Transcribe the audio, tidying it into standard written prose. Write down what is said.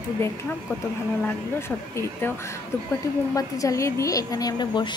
দেখলাম, কত ভালো লাগলো সত্যি। তো ধূপকাঠি মোমবাতি জ্বালিয়ে দিয়ে এখানে আমরা বসে।